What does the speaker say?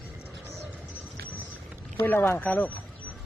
ปุ้ยระวังค่ะลูก